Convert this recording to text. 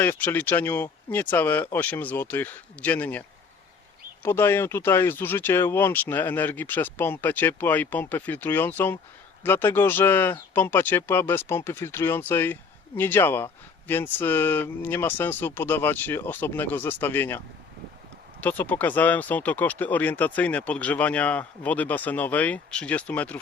W przeliczeniu niecałe 8 zł dziennie. Podaję tutaj zużycie łączne energii przez pompę ciepła i pompę filtrującą, dlatego że pompa ciepła bez pompy filtrującej nie działa, więc nie ma sensu podawać osobnego zestawienia. To, co pokazałem, są to koszty orientacyjne podgrzewania wody basenowej 30 m.